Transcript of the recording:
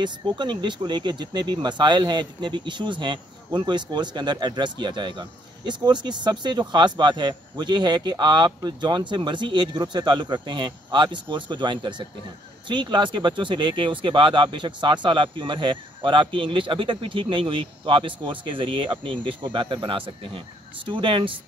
Spoken English को लेकर जितने भी मसाइल हैं, जितने भी इश्यूज़ हैं, उनको इस कोर्स के अंदर एड्रेस किया जाएगा। इस कोर्स की सबसे जो ख़ास बात है वो ये है कि आप जौन से मर्ज़ी एज ग्रुप से ताल्लुक़ रखते हैं, आप इस कोर्स को ज्वाइन कर सकते हैं। 3 क्लास के बच्चों से लेके उसके बाद आप बेशक 60 साल आपकी उम्र है और आपकी इंग्लिश अभी तक भी ठीक नहीं हुई तो आप इस कोर्स के ज़रिए अपनी इंग्लिश को बेहतर बना सकते हैं। स्टूडेंट्स,